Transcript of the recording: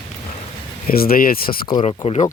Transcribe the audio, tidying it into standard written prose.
І здається, скоро кульок.